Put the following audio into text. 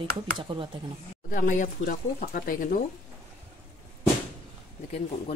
Iko bijako ruataigenok. Anga ia purako pakataigenok. Daken gong·gong.